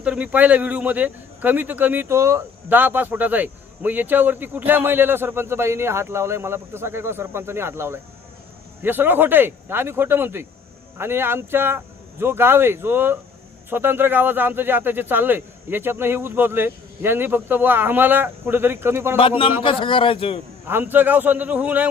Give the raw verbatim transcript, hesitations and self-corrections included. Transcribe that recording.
तर मी पहिल्या व्हिडिओमध्ये कमीत कमी तो दहा पाच फुटाचा आहे. मग याच्यावरती कुठल्या महिलेला सरपंच बाईने हात लावलाय? मला फक्त साखरगाव सरपंचाने हात लावलाय. हे सगळं खोटं आहे, आम्ही खोटं म्हणतोय. आणि आमच्या जो गाव आहे, जो स्वतंत्र गावाचं आमचं जे आता जे चाललंय, याच्यातनं हे उद्भवलंय. यांनी फक्त बुवा आम्हाला कुठेतरी कमीपणा बदनाम कसं करायचं? आमचं गाव स्वतंत्र होऊ नये.